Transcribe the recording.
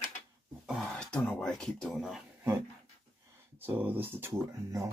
Oh, I don't know why I keep doing that. Right. So there's the two now.